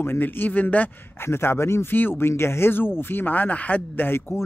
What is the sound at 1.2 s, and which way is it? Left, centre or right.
Speech, left.